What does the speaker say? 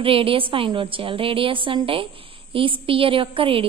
Radius find out చేయాలి. Radius అంటే ఈ స్పియర్ యొక్క రేడియస్.